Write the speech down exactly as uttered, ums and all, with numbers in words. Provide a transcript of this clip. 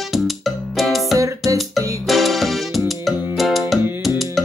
y ser testigo de él.